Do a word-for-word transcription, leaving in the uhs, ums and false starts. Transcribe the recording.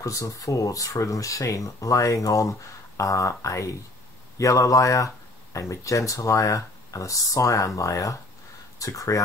Backwards and forwards through the machine, laying on uh, a yellow layer, a magenta layer and a cyan layer to create.